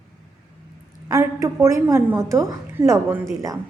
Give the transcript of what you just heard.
আর একটু পরিমাণ মতো লবণ দিলাম।